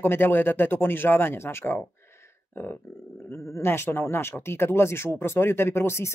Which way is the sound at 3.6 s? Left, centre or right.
Left.